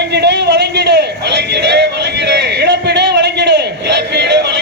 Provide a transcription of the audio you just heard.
வழங்கிடு, வழங்கிடு, வழங்கிடு, வழங்கிடு. இழப்பீடு வழங்கிடு. இழப்பீடு.